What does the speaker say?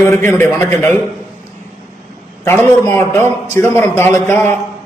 அனைவருக்கும் என்னுடைய வணக்கங்கள். கடலூர் மாவட்டம் சிதம்பரம் தாலுகா.